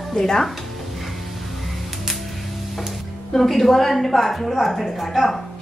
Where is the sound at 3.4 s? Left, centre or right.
Centre.